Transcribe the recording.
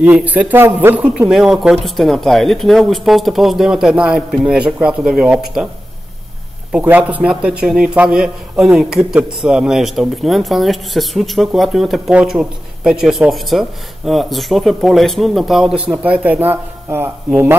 И след това върху тунела, който сте направили, тунела го използвате просто да имате една IP мрежа, която да ви е обща, по която смятате, че, нали, това ви е unencrypted мрежата. Обикновено това нещо се случва, когато имате повече от 5-6 офиса, защото е по-лесно направо да си направите една нормална.